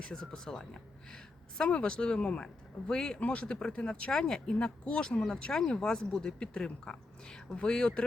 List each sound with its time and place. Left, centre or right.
0.0 s speech: centre